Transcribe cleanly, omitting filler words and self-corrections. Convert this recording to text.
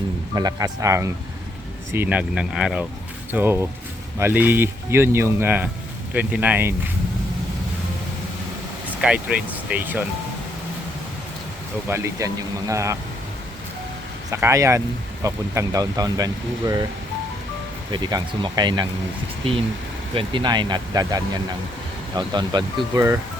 Malakas ang sinag ng araw. So, bali yun yung 29 SkyTrain Station. So, bali dyan yung mga sakayan papuntang downtown Vancouver. Pwede kang sumakay ng 16, 29 at dadaan yan ng downtown Vancouver.